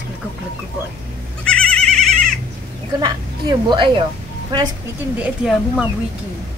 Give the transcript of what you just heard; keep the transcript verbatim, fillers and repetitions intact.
Gleguk-gleguk kok. Iku nak iki ya mboke ya. Wes iki ndeke diambu mambu iki.